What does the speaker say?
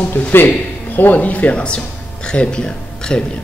P, prolifération. Très bien, très bien.